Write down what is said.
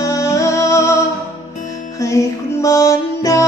ให้คุณมารดา